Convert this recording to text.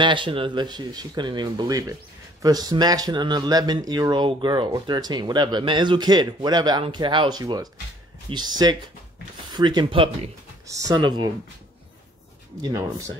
Smashing, she couldn't even believe it. For smashing an 11-year-old girl or 13, whatever. Man, it's a kid, whatever. I don't care how old she was. You sick freaking puppy. Son of a, you know what I'm saying.